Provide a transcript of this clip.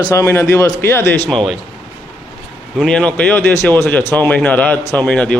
6 મહિના દિવસ કયા દેશમાં હોય? દુનિયાનો કયો દેશ એવો છે જે 6 મહિના રાત, 6 મહિના દિવસ?